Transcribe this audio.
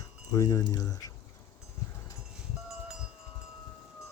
Oyun oynuyorlar.